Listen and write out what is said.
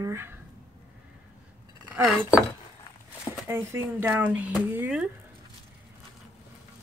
Alright. Anything down here?